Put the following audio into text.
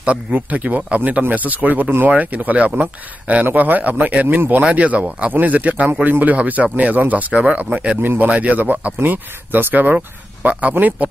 তাত গ্ৰুপ থাকিব, আপুনি তাত মেছেজ কৰিবতো নোৱাৰে, কিন্তু খালি আপোনাক এনেকুৱা হয়, আপোনাক এডমিন বনাই দিয়া যাব। আপুনি যেতিয়া কাম কৰিম বুলি ভাবিছে, আপুনি এজন ছাবস্ক্ৰাইবাৰ, আপোনাক এডমিন বনাই দিয়া যাব। আপুনি ছাবস্ক্ৰাইবাৰক আপুনি।